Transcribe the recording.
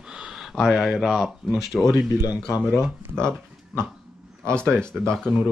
Aia era, nu știu, oribilă în cameră, dar na, asta este. Dacă nu